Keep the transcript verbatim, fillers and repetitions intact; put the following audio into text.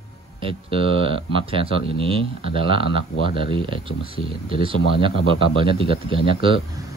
Eh, map sensor ini adalah anak buah dari E C U mesin. Jadi semuanya kabel-kabelnya tiga-tiganya ke.